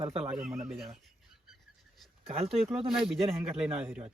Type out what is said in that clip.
કરતા લાગે મને બે જણા. કાલ તો એકલો તો ના, બીજાને હેંગટ લઈને આવ્યો રહ્યો.